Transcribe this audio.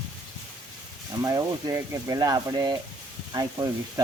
એમાં એવું છે કે પહેલાં આપણે અહીં કોઈ વિસ્તાર.